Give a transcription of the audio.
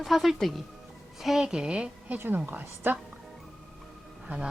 사슬뜨기 3개 해주는 거 아시죠? 하나,